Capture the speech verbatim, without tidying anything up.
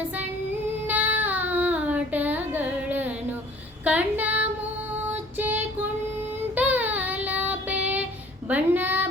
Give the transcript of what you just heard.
ಸಣ್ಣ ಆಟಗಳನ್ನು ಕಣ್ಣ ಮುಚ್ಚೆ ಕುಂಟಲಪೆ ಬಣ್ಣ.